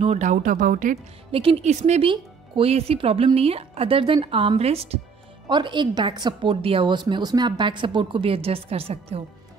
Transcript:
No doubt about it. लेकिन इसमें भी कोई ऐसी प्रॉब्लम नहीं है other than arm rest और एक बैक सपोर्ट दिया हुआ उसमें आप बैक सपोर्ट को भी एडजस्ट कर सकते हो।